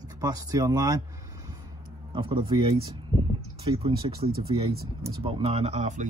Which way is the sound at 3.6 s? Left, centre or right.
Centre.